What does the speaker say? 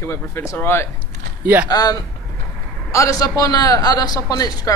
Everything's alright. Yeah. Add us up on Instagram.